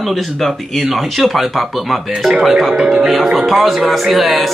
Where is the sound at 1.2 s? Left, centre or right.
Centre.